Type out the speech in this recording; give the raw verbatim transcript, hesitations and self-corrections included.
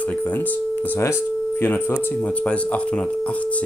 Frequenz. Das heißt, vierhundertvierzig mal zwei ist achthundertachtzig.